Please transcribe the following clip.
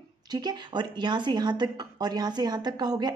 ठीक है, और यहाँ से यहाँ तक और यहाँ से यहाँ तक का हो गया।